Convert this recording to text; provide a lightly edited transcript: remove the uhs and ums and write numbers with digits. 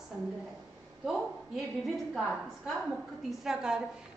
संग्रह। तो ये विविध कार्य, इसका मुख्य तीसरा कार्य।